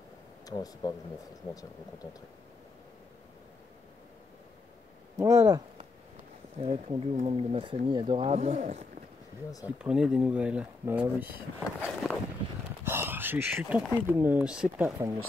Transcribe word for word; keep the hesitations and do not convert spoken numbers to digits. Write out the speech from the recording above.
Oh, c'est pas, je m'en fous, je m'en tiens, je me contenterai. Voilà. J'ai répondu aux membres de ma famille adorable C'est bien ça. Qui prenaient des nouvelles. Bah oui. Oh, je, je suis tenté de me séparer, enfin de me